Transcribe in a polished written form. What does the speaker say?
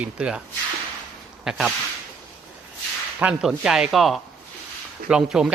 นเสื้อ นะครับ ท่านสนใจก็ ลองชม